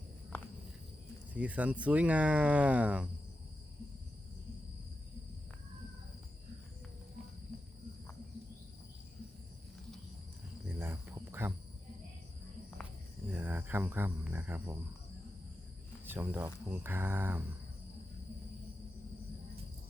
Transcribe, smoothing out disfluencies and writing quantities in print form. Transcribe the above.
สีสันสวยงาม เวลาพบค่ำ เวลาค่ำๆนะครับผม ชมดอกพุงคาม